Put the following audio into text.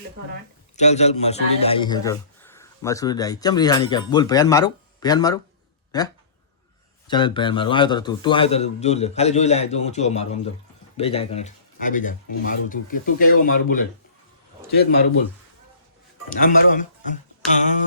ચાલ ચાલ, મસૂરી ડાઈ હે, ચાલ મસૂરી ડાઈ. ચમ રિહાની કે બોલ, ભયાન મારું, ભયાન મારું, હે? ચાલ ભયાન મારું. આવ્યો તારે, તું આવ્યો તારે, જોઈ લે, ખાલી જોઈ લે. જો હું ચેવો મારું, આમ જો બે જાય કણે, આ બે જાય. હું મારું, તું કે કેવો મારું બોલે ચેત મારું બોલ. આમ મારું, આમ આમ.